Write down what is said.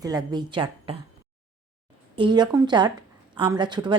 লাগবে এই চাটটা। এই রকম চাট আমরা ছোটোবেলা।